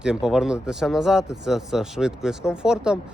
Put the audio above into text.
Потім повернутися назад, і це все швидко і з комфортом.